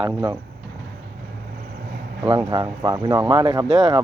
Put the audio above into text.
างพี่น้อง กำลังถาง ฝากพี่น้องมาเลยครับเด้อครับ